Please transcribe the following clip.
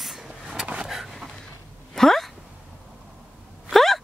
Huh? Huh?